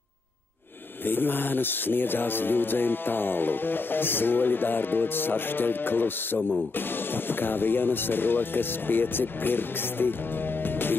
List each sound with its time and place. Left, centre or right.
1.0 s speech: left
10.6 s music: left